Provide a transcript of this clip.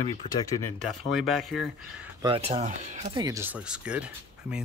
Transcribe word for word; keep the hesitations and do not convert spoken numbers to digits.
Be protected indefinitely back here, but uh, I think it just looks good. I mean,